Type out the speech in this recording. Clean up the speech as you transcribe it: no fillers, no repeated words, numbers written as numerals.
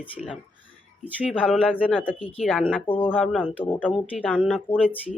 ছিলাম। কিছুই ভালো লাগছে না, তা কী কী রান্না করবো ভাবলাম, তো মোটামুটি রান্না করেছি।